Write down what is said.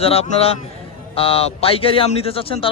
যারা আপনারা পাইকারি আম নিতে চাচ্ছেন তারা।